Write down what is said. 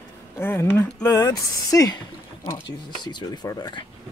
And let's see. Oh Jesus, this seat's really far back.